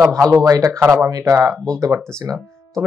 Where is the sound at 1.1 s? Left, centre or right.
Right.